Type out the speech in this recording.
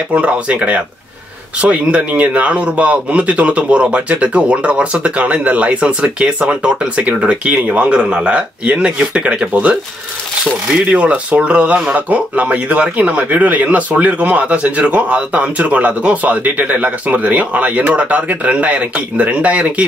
பயப்படுன்ற அவசியம் கிடையாது. ஸோ இந்த நீங்கள் 400 ரூபா 399 ரூபா பட்ஜெட்டுக்கு 1.5 வருஷத்துக்கான இந்த licensed K7 total செக்யூரிட்டியோட key நீங்கள் வாங்குறதுனால என்ன கிஃப்ட் கிடைக்க போகுது? ஸோ வீடியோவில் சொல்கிறது தான் நடக்கும். நம்ம இது வரைக்கும் நம்ம வீடியோவில் என்ன சொல்லியிருக்கோமோ அதான் செஞ்சிருக்கோம், அதை தான் அமைச்சிருக்கோம் எல்லாத்துக்கும். ஸோ அது டீட்டெயிலாக எல்லா கஸ்டமர் தெரியும். ஆனால் என்னோட டார்கெட் 2000 கீ. இந்த 2000 கீ.